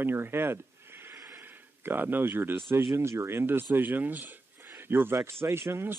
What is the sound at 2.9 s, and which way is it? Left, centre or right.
Speech, right.